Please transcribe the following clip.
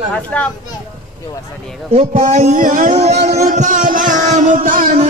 ओ पायी हळूहळू चाला मुकान.